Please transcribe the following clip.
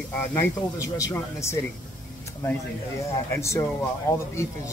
Ninth oldest restaurant in the city. Amazing. Yeah, and so all the beef is